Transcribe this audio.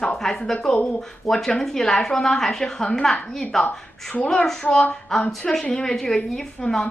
小牌子的购物，我整体来说呢还是很满意的。除了说，确实因为这个衣服呢。